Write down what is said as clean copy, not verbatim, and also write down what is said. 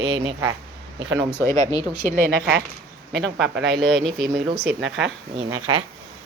เองนี่ค่ะมีขนมสวยแบบนี้ทุกชิ้นเลยนะคะ ไม่ต้องปรับอะไรเลยนี่ฝีมือลูกศิษย์นะคะ นี่นะคะ